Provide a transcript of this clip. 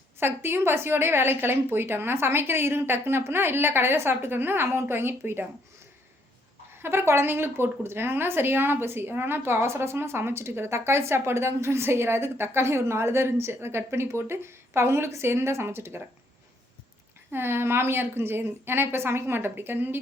சக்தியும் பசியோடய வேலைக்கு கிளம்பி போயிட்டாங்க. நான் சமைக்கிற இருங்க டக்குன்னு அப்படின்னா இல்லை கடையில் சாப்பிட்டுக்கிறேன்னு அமௌண்ட் வாங்கிட்டு போயிட்டாங்க. அப்புறம் குழந்தைங்களுக்கு போட்டு கொடுத்துட்டேன். எனக்குன்னா சரியான பசி. ஆனால் இப்போ அவசர அவசரமாக சமைச்சிட்டு இருக்கிறேன். தக்காளி சாப்பாடு தான் செய்கிறேன். அதுக்கு தக்காளி ஒரு 4 தான் இருந்துச்சு, அதை கட் பண்ணி போட்டு இப்போ அவங்களுக்கு சேர்ந்து தான் சமைச்சிட்டு இருக்கிறேன். மாமியாருக்கும் சேர்ந்து. ஏன்னா இப்போ சமைக்க மாட்டேன் அப்படி கண்டிப்பாக.